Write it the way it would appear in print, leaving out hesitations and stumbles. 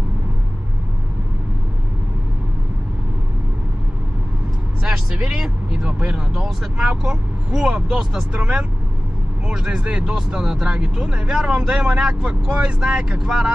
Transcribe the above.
Сега ще се види, идва баир надолу след малко. Хубав, доста стръмен. Може да излезе доста на драгито. Не вярвам да има някаква, кой знае каква